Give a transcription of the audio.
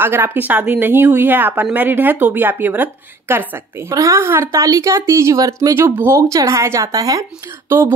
अगर आपकी शादी नहीं हुई है, आप अनमैरिड है, तो भी आप ये व्रत कर सकते हैं। और हाँ, हरतालिका तीज व्रत में जो भोग चढ़ाया जाता है तो